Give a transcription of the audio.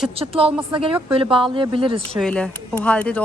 Çıt çıtlı olmasına gerek yok. Böyle bağlayabiliriz şöyle. Bu halde de.